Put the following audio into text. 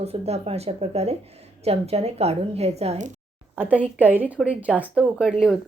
सुद्धा आपण अशा प्रकारे चमच्याने काढून घ्यायचा आहे. आता ही कैरी थोडी जास्त उकडली.